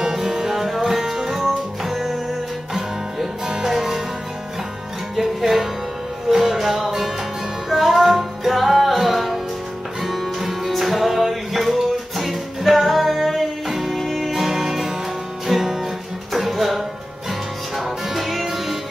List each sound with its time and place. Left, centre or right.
0.2 s music: centre
5.1 s music: centre